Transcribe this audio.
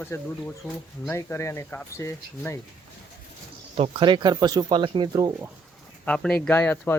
છે, દૂધ ઓછું નહીં કરે અને કાપશે નહીં. તો ખરેખર પશુપાલક મિત્રો, આપણી ગાય અથવા